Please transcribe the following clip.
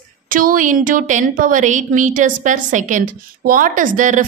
2 into 10 power 8 meters per second. What is the